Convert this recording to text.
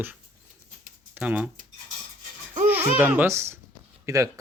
Tamam. Şuradan bas. Bir dakika.